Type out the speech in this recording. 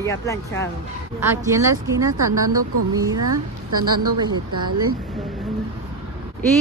Ya planchado. Aquí en la esquina están dando comida, están dando vegetales. Y